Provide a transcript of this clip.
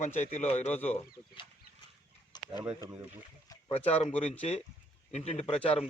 పంచాయతీలో ఈరోజు ప్రచారం గురించి, ఇంటింటి ప్రచారం.